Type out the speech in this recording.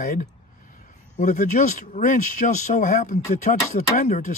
Well, if it just wrench just so happened to touch the fender to